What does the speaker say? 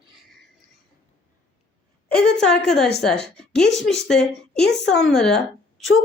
Evet arkadaşlar, geçmişte insanlara çok